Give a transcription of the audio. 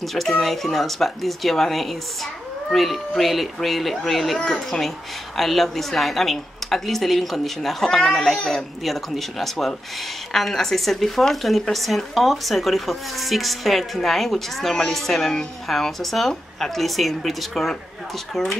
Interested in anything else, but this Giovanni is really, really, really, really good for me. I love this line. I mean, at least the leave-in conditioner. I hope I'm gonna like the other conditioner as well. And as I said before, 20% off, so I got it for 6.39, which is normally £7 or so, at least in British Curly.